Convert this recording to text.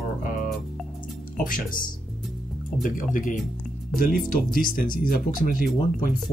Options of the game. The lift-off distance is approximately 1.4